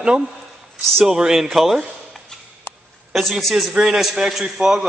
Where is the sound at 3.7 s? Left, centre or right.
Centre.